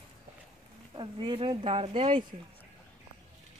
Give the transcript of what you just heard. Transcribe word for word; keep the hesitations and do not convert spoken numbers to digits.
যে ধার দেওয়া হয়েছে।